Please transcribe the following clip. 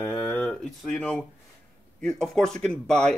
It's, you know, of course you can buy